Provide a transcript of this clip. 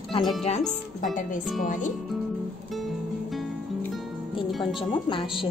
100 grams butter వేసుకోవాలి. దీన్ని కొంచెము మ్యాష్.